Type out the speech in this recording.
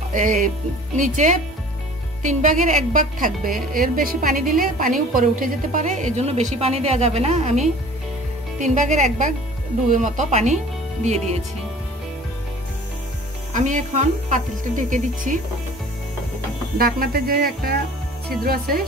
নিচে 3 ভাগের 1 ভাগ থাকবে, এর বেশি পানি দিলে পানি উপরে উঠে যেতে পারে, এজন্য বেশি পানি দেওয়া যাবে না। আমি 3 ভাগের 1 ভাগ ডুবে মতো পানি দিয়ে দিয়েছি। আমি এখন পাতিলটা ঢেকে দিচ্ছি। ঢাকনাতে যে একটা ছিদ্র আছে।